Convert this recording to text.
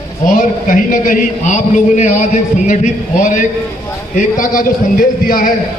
और कहीं ना कहीं आप लोगों ने आज एक संगठित और एक एकता का जो संदेश दिया है।